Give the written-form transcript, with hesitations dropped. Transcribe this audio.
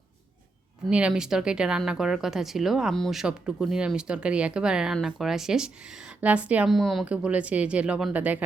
নিরামিষ তরকারিটা রান্না করার কথা ছিল। আম্মু সবটুকু নিরামিষ তরকারি একেবারে রান্না করা শেষ। লাস্টে আম্মু আমাকে বলেছে যে লবণটা দেখার।